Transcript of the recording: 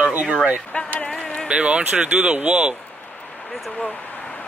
Our Uber ride. Babe, I want you to do the whoa. What is the whoa?